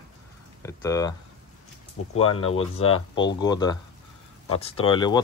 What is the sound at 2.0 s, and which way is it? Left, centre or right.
Speech, left.